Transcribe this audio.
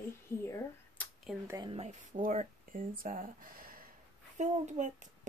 Here, and then my floor is filled with.